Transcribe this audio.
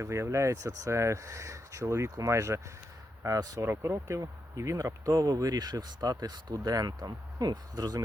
Виявляється, це чоловіку майже 40 років, і він раптово вирішив стати студентом. Ну, зрозуміло.